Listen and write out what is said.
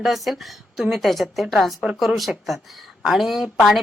असेल तुम्ही त्याच्यात ते ट्रान्सफर करू शकतात. आणि पाणी.